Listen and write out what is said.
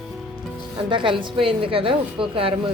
అంతా కలిసిపోయింది కదా ఉప్పు కారం.